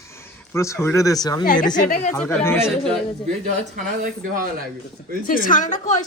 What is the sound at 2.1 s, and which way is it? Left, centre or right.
Speech, centre.